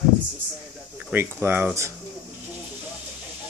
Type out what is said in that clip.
Great clouds.